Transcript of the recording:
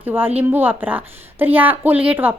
किंवा लिंबू वापरा, तर या कोलगेट वापरा.